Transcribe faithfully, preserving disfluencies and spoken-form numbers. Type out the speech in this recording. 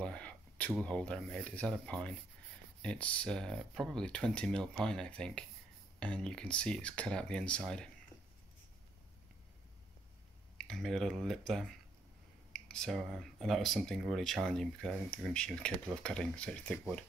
Tool holder I made is out of pine. It's uh, probably twenty mil pine, I think, and you can see it's cut out the inside and made a little lip there. So, um, and that was something really challenging because I didn't think the machine was capable of cutting such thick wood.